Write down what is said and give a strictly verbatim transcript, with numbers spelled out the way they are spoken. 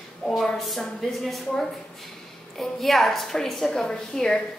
or some business work. And yeah, it's pretty sick over here.